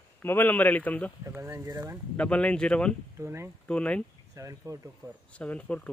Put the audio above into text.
Mobile number ಹೇಳಿ ತಮ್ಮದು. 9901 9901 29 29 7424. 742.